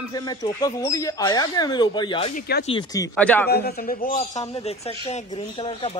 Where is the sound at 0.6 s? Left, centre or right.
Centre.